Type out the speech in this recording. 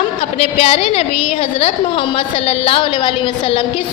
अपने प्यारे नबी हज़रत मोहम्मद सल्लल्लाहु अलैहि वसल्लम की।